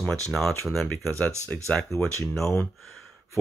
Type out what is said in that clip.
Much knowledge from them because that's exactly what you're known.